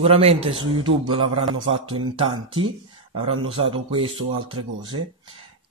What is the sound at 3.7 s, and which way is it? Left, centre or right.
Speech, centre.